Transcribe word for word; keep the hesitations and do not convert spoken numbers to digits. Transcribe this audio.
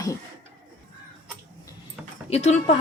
इथून पहा.